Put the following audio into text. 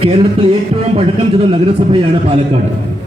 കേരളത്തിൽ ഏറ്റവും പഴക്കം ചെന്ന നഗരസഭയാണ് പാലക്കാട്.